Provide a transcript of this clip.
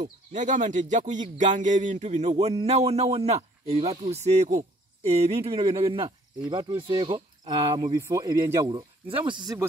Negamba nti ejja kuyigganga ebintu bino wonna wonna wonna ebibatuuseeko, ebintu bino byonna byonna ebibatuuseeko mu bifo ebyenjawulo. Nze Musisi.